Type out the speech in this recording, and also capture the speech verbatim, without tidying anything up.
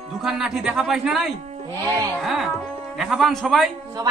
দুখান নাঠি দেখা পাইস না নাই? হ্যাঁ, দেখা পান সবাই?